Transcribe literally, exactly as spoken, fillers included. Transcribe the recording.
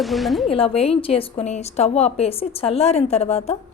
గుళ్ళని ఇలా వేయించేసుకుని స్టవ్ ఆపేసి చల్లారిన తర్వాత.